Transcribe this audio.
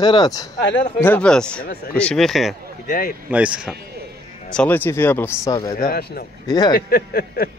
خيرات. أهلا خويا. لاباس؟ لاباس عليك. كلشي بخير؟ كي داير؟ الله يسخن. تصليتي فيها بالفصه بعدا؟ شنو؟ ياك.